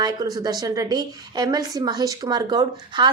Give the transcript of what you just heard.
నాయకులు సుదర్శన్ రెడ్డి, ఎమ్మెల్సీ మహేష్ కుమార్ గౌడ్.